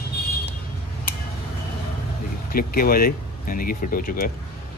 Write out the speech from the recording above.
देखिए क्लिक के आवाज़ आई, यानी कि फिट हो चुका है।